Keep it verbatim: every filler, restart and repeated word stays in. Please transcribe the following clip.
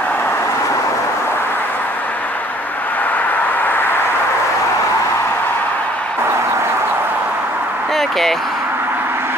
Okay.